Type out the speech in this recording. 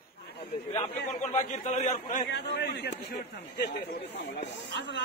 आपले कोण कोण बाकी? चला यार पुढे.